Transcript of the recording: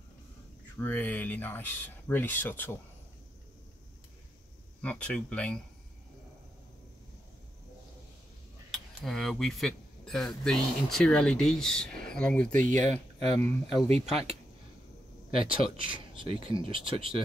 It's really nice, really subtle, not too bling. We fit the interior LEDs along with the LVPack. They're touch, so you can just touch the